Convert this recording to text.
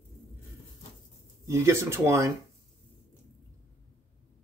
You get some twine.